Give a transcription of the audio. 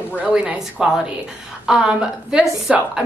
Really nice quality. So I'm